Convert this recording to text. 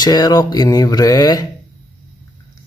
Cerok ini bre.